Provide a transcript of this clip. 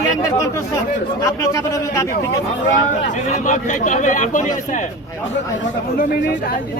ইয়াংদের কণ্ঠস্বর, আপনার চাপানোর দাবি, ঠিক আছে। এখানে মাপ চাইতে হবে এখনই এসে। 15 মিনিট।